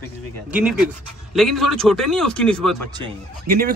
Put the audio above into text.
गिनी pigs, लेकिन थोड़े छोटे नहीं है उसकी निस्बत, बच्चे हैं। Guinea pig.